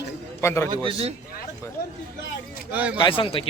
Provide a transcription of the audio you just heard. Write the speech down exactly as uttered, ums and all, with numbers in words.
पंधरा दिवस. बर, काय सांगता?